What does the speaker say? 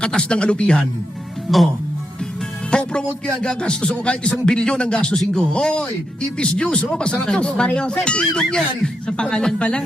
Katas ng alupihan. Oh. Po-promote ko yan, gagastos ako kahit 1 bilyon ang gastusin ko. Hoy, Ipis juice, oh, masarap ito. Sus, Mariosep. Inom yan. Sa pangalan pa lang.